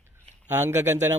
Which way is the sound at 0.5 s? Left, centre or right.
Right.